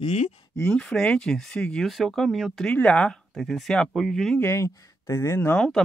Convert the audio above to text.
E ir em frente, seguir o seu caminho, trilhar, tá entendendo? Sem apoio de ninguém, tá entendendo? Não.